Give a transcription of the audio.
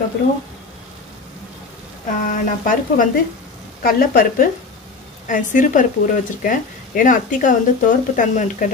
அப்புறம் நான் பருப்பு வந்து கடலப்பருப்பு அண்ட் சிறு பருப்பு ஊற வச்சுருக்கேன். ஏன்னா அத்திக்காய் வந்து துவர்ப்பு தன்மை.